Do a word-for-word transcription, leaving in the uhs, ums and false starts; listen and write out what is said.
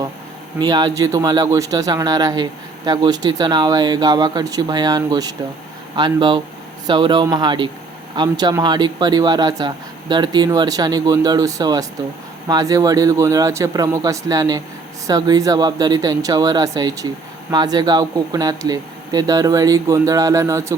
मी आज जी तुम्हाला गोष्ट सांगणार आहे त्या गोष्टीचं नाव आहे गावाकडची भयान गोष्ट. अनुभव सौरव महाडिक. आमच्या महाडिक परिवाराचा दर तीन वर्षांनी गोंधळ उत्सव असतो. माझे वडील गोंधळाचे प्रमुख असल्याने सगळी जबाबदारी त्यांच्यावर असायची. माझे गाव कोकणातले. ते दरवेळी गोंधळाला न चुकता.